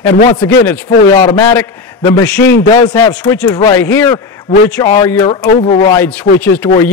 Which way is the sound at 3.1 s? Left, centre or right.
Centre.